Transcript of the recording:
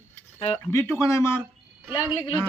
हो. बिटू का नाही मार? लागले की.